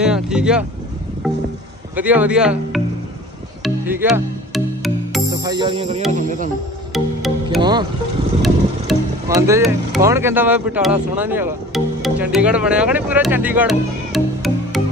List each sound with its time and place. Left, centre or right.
0.0 s speech: centre
2.0 s speech: centre
3.6 s music: centre
5.4 s music: centre
6.1 s speech: right
6.9 s music: centre
8.4 s speech: centre